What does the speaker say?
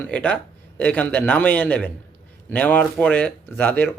এটা এখান থেকে নামিয়ে নেবেন। নেওয়ার পরে যাদের